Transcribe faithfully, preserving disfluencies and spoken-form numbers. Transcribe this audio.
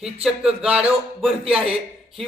ही चक्क गाढव भरती आहे. ही.